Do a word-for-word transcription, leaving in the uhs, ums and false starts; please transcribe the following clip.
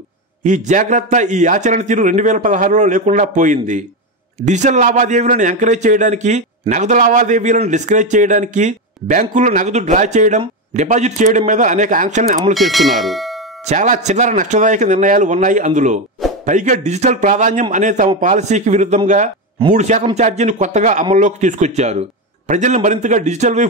ఈ జాగ్రత్త, ఈ ఆచరణ తీరు రెండు వేల పదహారులో లేకుండా పోయింది. డిజిటల్ లావాదేవీలను ఎంకరేజ్ చేయడానికి, నగదు లావాదేవీలను డిస్కరేజ్ చేయడానికి బ్యాంకుల్లో నగదు డ్రా చేయడం, డిపాజిట్ చేయడం మీద అనేక ఆంక్షల్ని అమలు చేస్తున్నారు. చాలా చిల్లర నష్టదాయక నిర్ణయాలు ఉన్నాయి అందులో. పైగా డిజిటల్ ప్రాధాన్యం అనే తమ పాలసీకి విరుద్ధంగా మూడు శాతం ఛార్జీని కొత్తగా అమల్లోకి తీసుకొచ్చారు. ప్రజలను మరింతగా డిజిటల్ వైపు.